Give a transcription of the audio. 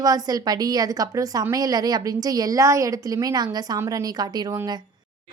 வாசல் படி, அதுக்கப்புறம் சமையலறை அப்படின்ட்டு எல்லா இடத்துலையுமே நாங்கள் சாம்பிராணி காட்டிடுவோங்க.